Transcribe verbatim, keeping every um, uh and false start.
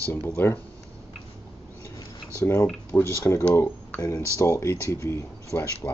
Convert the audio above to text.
Symbol there. So now we're just gonna go and install A T V Flash Blaster.